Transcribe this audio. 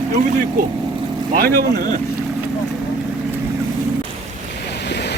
여기도 있고. 많이 잡았네.